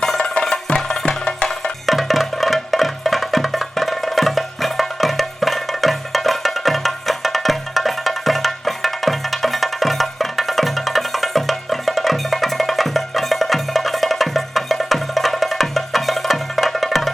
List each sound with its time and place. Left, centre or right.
0.4 s music: centre
1.9 s music: centre